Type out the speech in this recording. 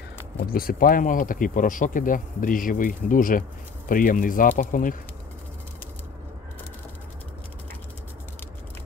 От висипаємо його, такий порошок іде дріжджовий, дуже приємний запах у них.